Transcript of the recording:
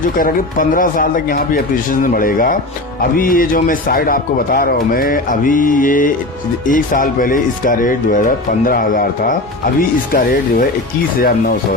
जो कह रहा हूँ कि 15 साल तक यहाँ पे अप्रिसिएशन बढ़ेगा। अभी ये जो मैं साइट आपको बता रहा हूँ मैं, अभी ये एक साल पहले इसका रेट जो है 15,000 था, अभी इसका रेट जो है 21,900।